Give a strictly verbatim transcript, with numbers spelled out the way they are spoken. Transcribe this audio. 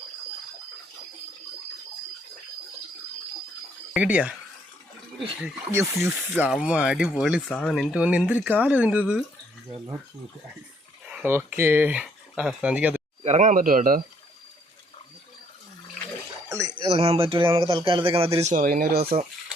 കിട്ടിയാ? Yes yes അമ്മ, അടിപൊളി സാധനം. എന്റെ മുന്നേ എന്തൊരു കാലം ഇതിന്റെത്. ഓക്കെ, ആ സഞ്ചിക്കകത്ത് ഇറങ്ങാൻ പറ്റുമോ കേട്ടോ? അതെ, ഇറങ്ങാൻ പറ്റൂല. നമുക്ക് തൽക്കാലത്തേക്ക് എന്നാ തിരിച്ചു പോവാം. ഇനി ഒരു ദിവസം.